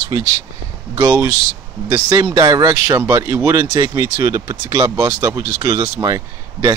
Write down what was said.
Which goes the same direction, but it wouldn't take me to the particular bus stop which is closest to my destination.